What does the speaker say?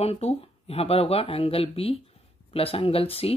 2, यहाँ पर होगा angle B plus angle C।